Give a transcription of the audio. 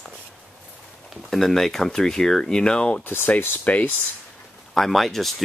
And then they come through here. You know, to save space, I might just